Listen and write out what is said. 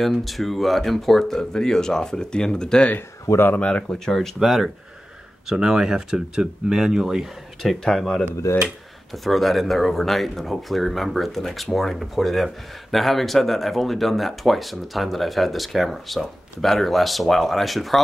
In to import the videos off it at the end of the day would automatically charge the battery. So now I have to manually take time out of the day to throw that in there overnight and then hopefully remember it the next morning to put it in. Now, having said that, I've only done that twice in the time that I've had this camera, so the battery lasts a while, and I should probably